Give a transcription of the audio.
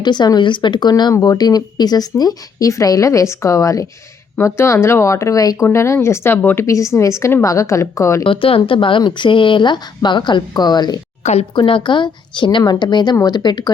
5 to 7 whistles పెట్టుకున్న బోటి పీసెస్ని ఈ ఫ్రైలో వేసుకోవాలి. మొత్తం అందులో వాటర్ వేయకుండానే జస్ట్ ఆ బోటి పీసెస్ని వేసుకొని బాగా కలుపుకోవాలి. మొత్తం అంతా బాగా మిక్స్ అయ్యేలా బాగా కలుపుకోవాలి. కలుపుకున్నాక చిన్న మంట మీద మూత పెట్టుకొని.